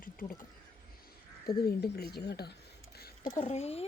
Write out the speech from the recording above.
ഇട്ട് കൊടുക്കാം. അപ്പോൾ ഇത് വീണ്ടും കിളിക്കും കേട്ടോ. അപ്പോൾ കുറേ.